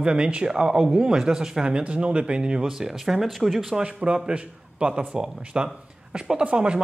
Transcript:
Obviamente, algumas dessas ferramentas não dependem de você. As ferramentas que eu digo são as próprias plataformas, tá? As plataformas